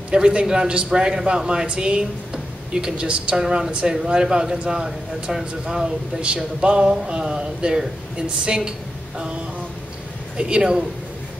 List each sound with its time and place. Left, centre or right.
0.1 s speech: centre
3.3 s speech: centre
6.2 s a sound: centre
7.1 s speech: centre
10.3 s speech: centre